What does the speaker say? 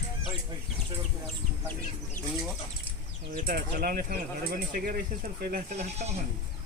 अब यता चलाउने ठाउँमा घर बनिसकेको रहेछ सर, पहिला चलाउने ठाउँमा।